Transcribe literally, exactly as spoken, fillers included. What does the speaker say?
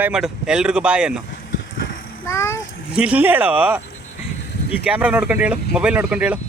ಬಾಯ್ ಮಾಡು ಎಲ್ರಿಗೂ, ಬಾಯ್ ಅನ್ನು. ಇಲ್ಲ ಹೇಳೋ, ಈ ಕ್ಯಾಮ್ರಾ ನೋಡ್ಕೊಂಡು ಹೇಳು, ಮೊಬೈಲ್ ನೋಡ್ಕೊಂಡು ಹೇಳು.